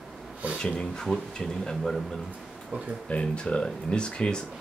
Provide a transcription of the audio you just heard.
Or changing food, changing environment. Okay. And in this case,